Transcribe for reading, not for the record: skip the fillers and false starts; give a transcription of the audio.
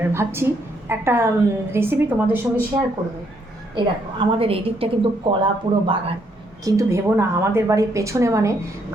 ভাবছি একটা রেসিপি তোমাদের সঙ্গে শেয়ার করব। এই দেখো, আমাদের এই দিকটা কিন্তু কলা পুরো বাগান, কিন্তু ভেবো না আমাদের বাড়ির পেছনে মানে।